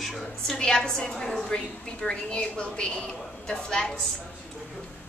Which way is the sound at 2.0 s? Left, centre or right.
Left.